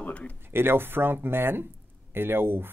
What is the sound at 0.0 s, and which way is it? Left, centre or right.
Speech, left.